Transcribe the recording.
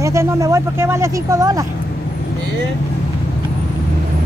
Ese no me voy porque vale $5. Sí.